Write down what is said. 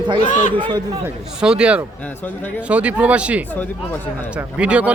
থাকে Saudi, Saudi থাকে। Saudi আরব। হ্যাঁ, সৌদি থাকে। সৌদি প্রবাসী। সৌদি প্রবাসী, হ্যাঁ। আচ্ছা, ভিডিও।